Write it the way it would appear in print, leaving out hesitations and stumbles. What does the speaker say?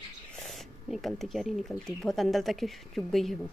निकलती क्या नहीं निकलती, बहुत अंदर तक ही चुभ गई है वो।